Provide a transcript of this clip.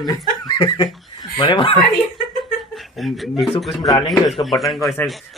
मैंने मिक्सो को इसमें डालेंगे, उसका बटन को ऐसे।